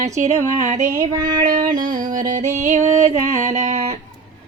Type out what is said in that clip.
आशीर्वादे बाळ नवरदेव झाला.